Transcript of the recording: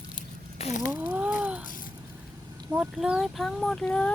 โอ้ หมดเลยพังหมดเล